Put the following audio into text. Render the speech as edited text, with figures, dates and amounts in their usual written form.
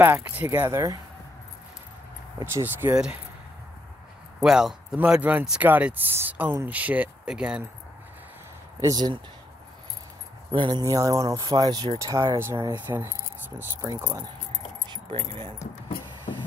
Back together, which is good. Well, the Mudrunt's got its own shit again. It isn't running the LA105's rear tires or anything. It's been sprinkling. Should bring it in.